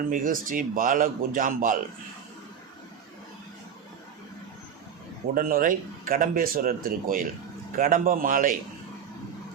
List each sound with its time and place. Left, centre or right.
0.1 s speech: right
5.3 s speech: right